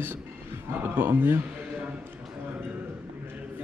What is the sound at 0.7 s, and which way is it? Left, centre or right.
Speech, right.